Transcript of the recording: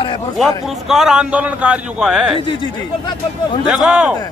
वो पुरस्कार आंदोलनकारियों का है। जी जी जी। देखो।